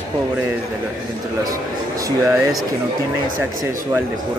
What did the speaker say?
Pobres, dentro de las ciudades que no tienen ese acceso al deporte.